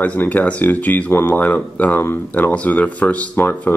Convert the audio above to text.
And Casio's G'zOne lineup, and also their first smartphone.